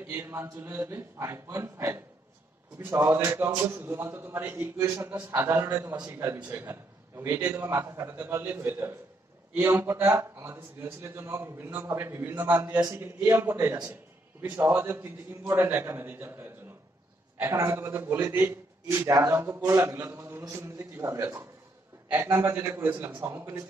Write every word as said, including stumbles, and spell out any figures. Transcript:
এর মান চলে আসবে five point five. খুবই সহজ একটা অঙ্ক, শুধুমাত্র তোমার এই ইকুয়েশনটা সাজানোটাই তোমার শেখার বিষয় এখানে, এবং এটাই তোমার মাথা খাটাতে পারলেই হয়ে যাবে। এই অঙ্কটা আমাদের সৃজনশীলের জন্য বিভিন্ন ভাবে বিভিন্ন মান দিয়ে আসে, কিন্তু এই অঙ্কটাই আসে খুবই সহজ কিন্তু ইম্পর্টেন্ট একটা ম্যাথ এই চ্যাপ্টারের জন্য। এখন আমি তোমাদের বলে দিই এই যা যা অঙ্ক করলাম এগুলো তোমাদের অনুশীলনীতে কিভাবে আছে। এক নাম্বার যেটা করেছিলাম সমকোণী।